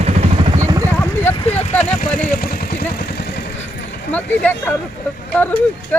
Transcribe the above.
ఇన్ని అమ్మ ఎత్తు ఎత్తనే పని ఎప్పుడు మాకు ఇదే కరువు. కరువు.